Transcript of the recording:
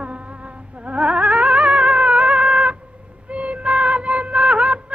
बीमार।